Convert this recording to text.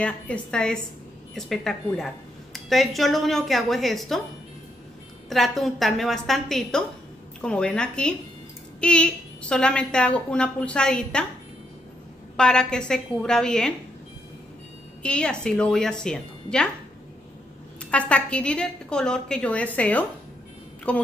Esta es espectacular. Entonces yo lo único que hago es esto. Trato de untarme bastantito, como ven aquí, y solamente hago una pulsadita para que se cubra bien, y así lo voy haciendo, ¿ya? Hasta adquirir el color que yo deseo. Como